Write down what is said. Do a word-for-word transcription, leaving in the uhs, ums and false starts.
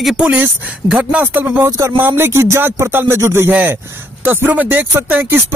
की पुलिस घटनास्थल पर पहुंचकर मामले की जांच पड़ताल में जुट गई है। तस्वीरों में देख सकते हैं किस।